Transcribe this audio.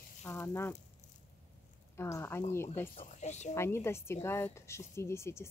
Они достигают 60